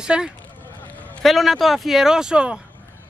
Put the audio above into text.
Θέλω να το αφιερώσω.